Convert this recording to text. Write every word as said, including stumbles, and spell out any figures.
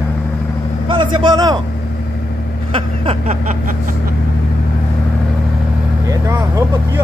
Fala, Cebolão! É, tem uma rampa aqui, ó.